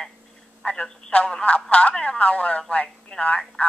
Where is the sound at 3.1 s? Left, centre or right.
Centre.